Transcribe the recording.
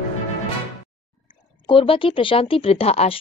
कोरबा के प्रशांति वृद्धा आश्रम।